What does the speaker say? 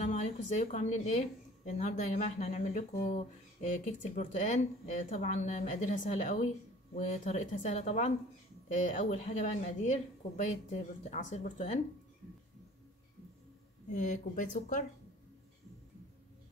السلام عليكم، ازيكم عاملين إيه النهارده يا جماعة؟ إحنا هنعمل لكم كيكة البرتقال. طبعا مقاديرها سهلة قوي وطريقتها سهلة طبعا. أول حاجة بقى المقادير: كوباية عصير برتقال، كوباية سكر.